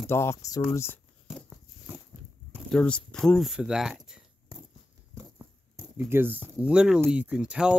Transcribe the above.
Doxers. There's proof of that. Because literally you can tell